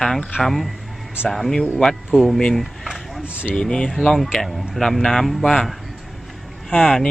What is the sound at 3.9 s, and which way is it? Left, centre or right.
Speech, centre.